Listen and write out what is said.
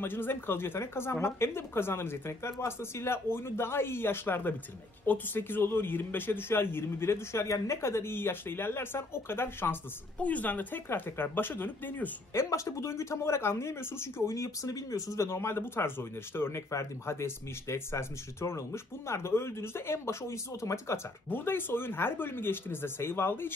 Amacınız hem kalıcı yetenek kazanmak hem de bu kazandığınız yetenekler vasıtasıyla oyunu daha iyi yaşlarda bitirmek. 38 olur, 25'e düşer, 21'e düşer. Yani ne kadar iyi yaşta ilerlersen o kadar şanslısın. Bu yüzden de tekrar tekrar başa dönüp deniyorsun. En başta bu döngüyü tam olarak anlayamıyorsunuz çünkü oyunun yapısını bilmiyorsunuz ve normalde bu tarz oyunlar, işte örnek verdiğim Hades'miş, Dead Cells'miş, Returnal'mış, bunlar da öldüğünüzde en başa oyun size otomatik atar. Burada ise oyun her bölümü geçtiğinizde save aldığı için